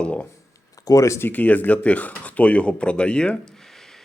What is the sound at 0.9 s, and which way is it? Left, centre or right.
Speech, left.